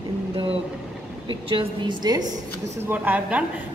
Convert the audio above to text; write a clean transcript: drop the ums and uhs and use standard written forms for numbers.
In the pictures these days. This is what I have done.